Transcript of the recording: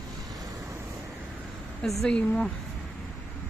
Зиму.